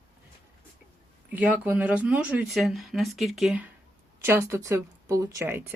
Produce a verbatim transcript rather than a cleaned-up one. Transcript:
Як вони розмножуються, наскільки часто це виходить.